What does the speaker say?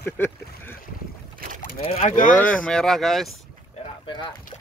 Merah guys. Wih, merah guys. Perak, perak.